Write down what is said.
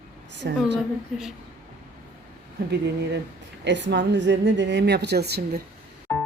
Sence? Olabilir. Bir deneyelim. Esma'nın üzerinde deneyim yapacağız şimdi.